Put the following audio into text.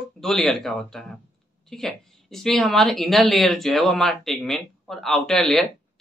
दो लेयर का होता है, ठीक है। इसमें हमारा इनर लेयर जो है वो हमारा टेगमेन और आउटर लेयर।